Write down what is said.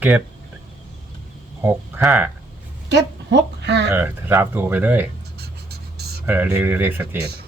765 765 เออสามตัวไปเลย เออเลขสเตต